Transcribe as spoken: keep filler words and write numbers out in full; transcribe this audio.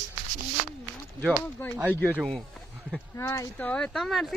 જો, આવી ગયો છું હું. હા, એ તો હવે તમારે.